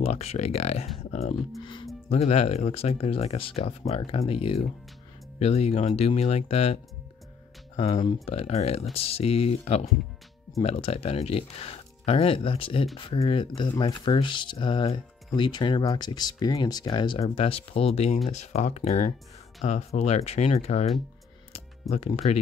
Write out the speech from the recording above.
Luxray guy. Look at that. It looks like there's like a scuff mark on the U. Really? You gonna do me like that? But all right, let's see. Oh, metal type energy. All right, that's it for my first Elite Trainer Box experience, guys. Our best pull being this Falkner full art trainer card. Looking pretty